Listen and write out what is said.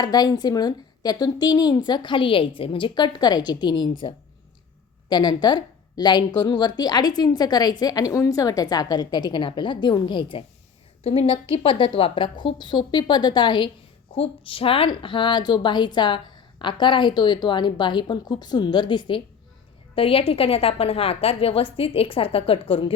अर्धा इंच मिळून त्यातून 3 इंच खाली यायचे, म्हणजे कट करायचे 3 इंच. त्यानंतर लाईन करून वरती 2.5 इंच करायचे आणि उंचवट्याचा आकार त्या ठिकाणी आपल्याला देऊन घ्यायचा आहे. तुम्ही नक्की पद्धत वापरा, खूप सोपी पद्धत आहे. खूप छान हा जो बाहीचा आकार आहे तो येतो आणि बाही पण खूप सुंदर दिसते. तर या ठिकाणी आता आपण हा आकार व्यवस्थित एकसारखा कट करून घेऊ.